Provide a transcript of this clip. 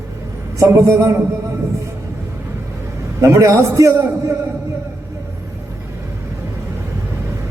സമ്പത്ത് അതാണ്, നമ്മുടെ ആസ്തി അതാണ്.